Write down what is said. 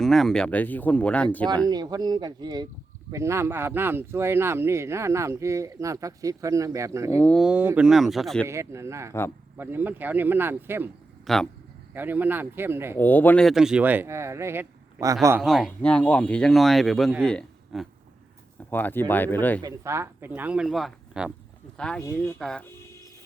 น้ำแบบใดที่คนโบราณคิดว่า ก่อนนี่เพิ่นก็สิเป็นน้ำอาบน้ำช่วยน้ำนี่นะน้ำที่น้ำศักดิ์สิทธิ์เพิ่นนะแบบนั้น โอ้เป็นน้ำศักดิ์สิทธิ์ เอาไปเฮ็ดนั่นนะครับ บัดนี้มันแถวนี้มันน้ำเข้ม ครับ แถวนี้มันน้ำเข้มเด้ โอ้เพิ่นได้เฮ็ดจังซี่ไว้ เออเลยเฮ็ด ว่าพ่อเฮาย่างอ้อมพี่จังน้อยไปเบิ่งพี่อ่ะพ่ออธิบายไปเลย เป็นสระเป็นหยังมันว่า ครับ เป็นสระหินก็